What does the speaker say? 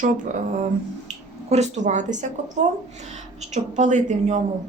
Щоб користуватися котлом, щоб палити в ньому.